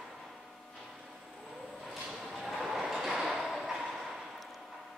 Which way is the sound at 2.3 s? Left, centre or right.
Centre.